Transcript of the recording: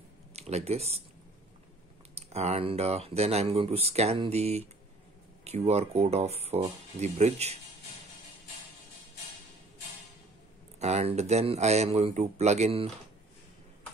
like this, and then I'm going to scan the QR code of the bridge, and then I am going to plug in.